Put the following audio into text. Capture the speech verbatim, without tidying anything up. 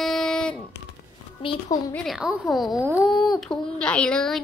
น มีพุงด้วยเนี่ย โอ้โห พุงใหญ่เลย